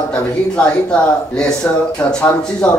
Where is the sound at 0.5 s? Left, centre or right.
Centre.